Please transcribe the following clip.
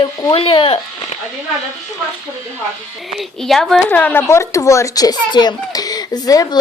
Кулі. Аліна, де ти що маєш передягатися? І я виграла набор творчості з.